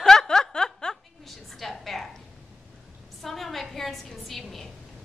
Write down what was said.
I think we should step back. Somehow my parents conceived me.